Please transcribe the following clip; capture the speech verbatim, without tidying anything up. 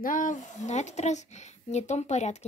На, на этот раз в не том порядке.